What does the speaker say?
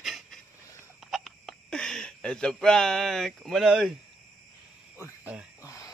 It's a prank. Umana, oy.